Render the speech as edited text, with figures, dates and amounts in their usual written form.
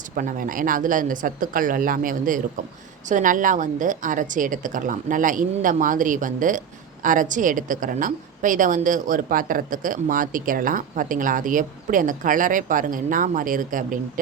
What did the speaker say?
பண்ண வேணாம். ஏன்னா அதில் இந்த சத்துக்கள் எல்லாமே வந்து இருக்கும். ஸோ நல்லா வந்து அரைச்சி எடுத்துக்கிறலாம். நல்லா இந்த மாதிரி வந்து அரைச்சி எடுத்துக்கிறணும். இப்போ இதை வந்து ஒரு பாத்திரத்துக்கு மாற்றிக்கிறலாம். பார்த்தீங்களா, அது எப்படி அந்த கலரே பாருங்கள் என்ன மாதிரி இருக்குது அப்படின்ட்டு.